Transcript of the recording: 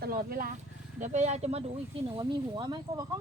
ตลอดเวลา เดี๋ยวป้ายาจะมาดูอีกทีหนึ่งว่ามีหัวไหมเพราะว่าเขา